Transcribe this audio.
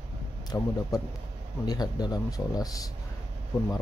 Kamu dapat melihat dalam Solas pun.